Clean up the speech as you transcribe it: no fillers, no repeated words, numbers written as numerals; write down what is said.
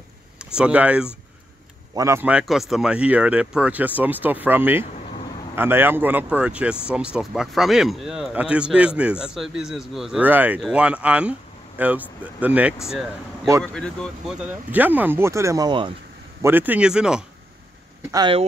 So guys, one of my customer here, they purchased some stuff from me, and I am going to purchase some stuff back from him. Yeah, that is business. That's how business goes. Eh? Right. Yeah. One hand helps the next. Yeah. But you work with both of them? Yeah, man, both of them I want. But the thing is, you know, I